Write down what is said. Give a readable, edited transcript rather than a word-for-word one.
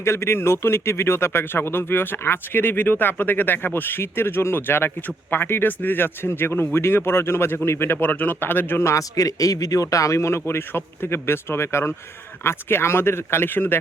বিডির নতুন একটি ভিডিওতে আপনাকে স্বাগতম ভিউয়ার্স। আজকের এই ভিডিওতে আপনাদেরকে দেখাবো শীতের জন্য যারা কিছু পার্টি ড্রেস নিতে যাচ্ছেন, যে কোনো ওয়েডিংয়ে পরার জন্য বা যে কোনো ইভেন্টে পরার জন্য, তাদের জন্য আজকের এই ভিডিওটা আমি মনে করি সব থেকে বেস্ট হবে। কারণ আজকে আমাদের কালেকশনে।